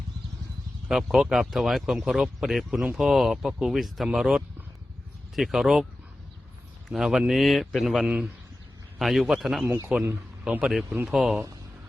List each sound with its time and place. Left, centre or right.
0.9 s speech: centre
6.8 s speech: centre
9.6 s speech: right
10.4 s speech: centre